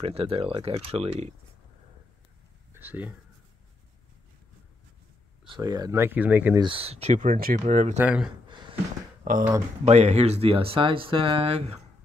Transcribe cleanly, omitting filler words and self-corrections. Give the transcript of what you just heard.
printed there, like actually, see. So yeah, Nike's making these cheaper and cheaper every time. But yeah, here's the size tag.